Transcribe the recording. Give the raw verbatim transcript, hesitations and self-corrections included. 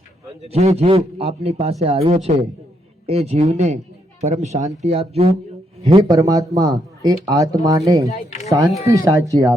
જે જીવ આપની પાસે આવ્યો છે એ જીવને પરમ શાંતિ આપજો. હે પરમાત્મા, એ આત્માને શાંતિ સાચી આપ.